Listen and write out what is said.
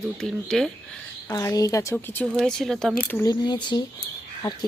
দু তিনটে। আর এই গাছেও কিছু হয়েছিল, তো আমি তুলে নিয়েছি। আর কি।